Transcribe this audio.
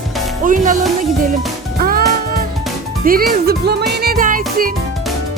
Oyun alanına gidelim. Aa, Derin, zıplamaya ne dersin?